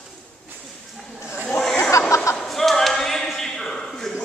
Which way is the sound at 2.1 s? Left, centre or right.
Left.